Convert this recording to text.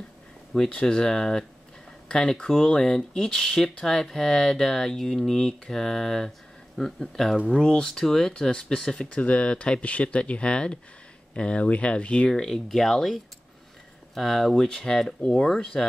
which is kind of cool, and each ship type had unique rules to it, specific to the type of ship that you had. We have here a galley, which had oars.